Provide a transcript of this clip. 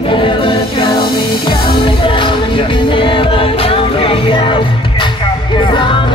Never count me down, you can never count me out.